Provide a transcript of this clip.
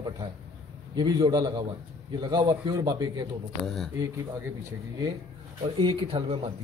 पट्ठा है, ये भी जोड़ा लगा हुआ है, ये लगा हुआ प्योर बाबे के हैं दोनों, एक ही आगे पीछे की ये और एक ही थल में मादी।